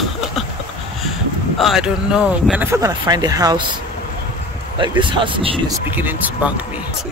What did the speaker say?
I don't know. We're never gonna find a house. Like, this house issue is beginning to bug me.